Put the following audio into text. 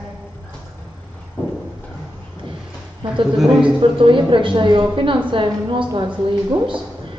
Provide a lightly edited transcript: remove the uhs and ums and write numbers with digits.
Jā, tad mums par to iepriekšējo finansējumu ir noslēgts līgums.